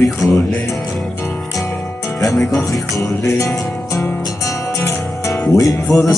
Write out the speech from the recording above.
Frijoles, carne con frijoles. Waiting for the